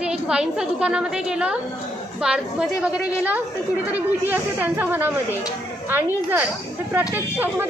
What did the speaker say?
एक वाईनच्या दुकानामध्ये गेलं, बारमध्ये वगैरे गेलं तर कुठेतरी भीती असते त्यांच्या मनामध्ये. आणि जर ते प्रत्येक शॉपमध्ये.